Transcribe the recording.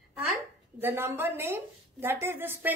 And the number name, that is the spelling.